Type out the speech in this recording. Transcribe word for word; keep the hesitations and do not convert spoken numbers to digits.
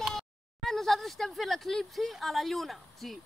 Nosaltres estem fent l'eclipsi a la Lluna. Sí.